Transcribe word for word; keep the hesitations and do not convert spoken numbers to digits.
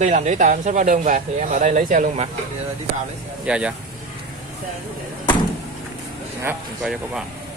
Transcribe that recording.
Ty làm giấy tờ em xuất hóa đơn về thì em ở đây lấy xe luôn mà. Đi vào lấy xe. Dạ dạ. Đó, mình quay cho các bạn.